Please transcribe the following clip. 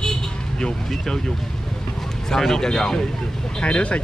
Dùng đi chơi dùng. Sao vậy cha gầu? Hai đứa xài.